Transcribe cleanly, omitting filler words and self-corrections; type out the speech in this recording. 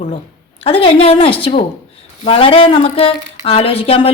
അത് കഴിഞ്ഞാൽ അത് നശിച്ചു പോകും. വളരെ നമുക്ക് ആലോചിക്കാൻ പോലും.